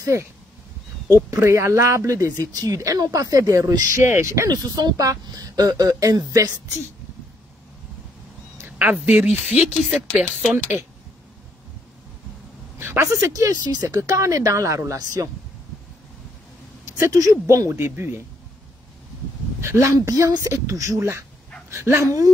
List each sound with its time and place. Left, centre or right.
0.0 s speech: right
1.3 s speech: right
4.0 s speech: right
4.5 s speech: right
8.5 s a sound: right
9.0 s speech: centre
9.8 s a sound: centre
12.7 s speech: right
16.8 s speech: right
19.6 s speech: right